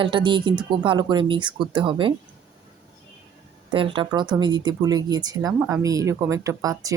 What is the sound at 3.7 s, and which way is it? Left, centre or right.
Speech, right.